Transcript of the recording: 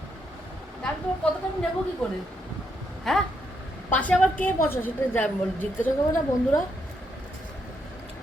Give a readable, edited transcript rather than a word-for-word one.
আমি তোমার কথাটা আমি নেবো কি করে? হ্যাঁ, পাশে আবার কে বসা সেটা জিজ্ঞাসা করবে না বন্ধুরা।